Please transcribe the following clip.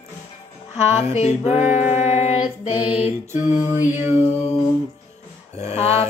Happy birthday to you.